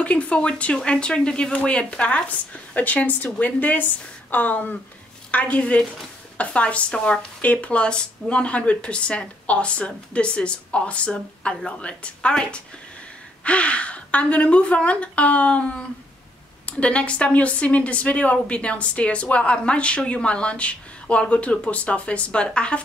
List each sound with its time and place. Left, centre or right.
0.0 s speech: left